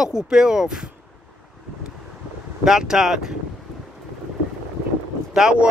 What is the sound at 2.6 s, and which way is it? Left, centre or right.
Speech, centre.